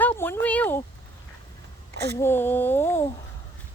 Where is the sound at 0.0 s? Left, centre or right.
Centre.